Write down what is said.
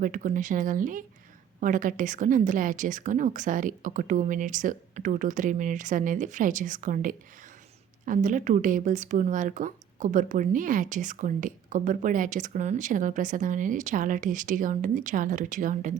పెట్టుకున్న శనగల్ని వడకట్టేసుకొని అందులో యాడ్ చేసుకొని ఒకసారి ఒక 2 minutes, 2 to 3 minutes అనేది ఫ్రై చేసుకోండి. అందులో 2 టేబుల్ స్పూన్ వరకు కొబ్బరి పొడిని యాడ్ చేసుకోండి. కొబ్బరి పొడి యాడ్ చేసుకోవడం వల్ల శనగల ప్రసాదం అనేది చాలా టేస్టీగా ఉంటుంది, చాలా రుచిగా ఉంటుంది.